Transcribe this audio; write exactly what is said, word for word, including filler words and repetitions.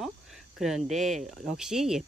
그런데 역시.